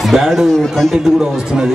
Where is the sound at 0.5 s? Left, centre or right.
Centre.